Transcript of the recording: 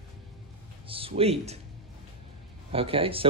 Sweet. Okay, so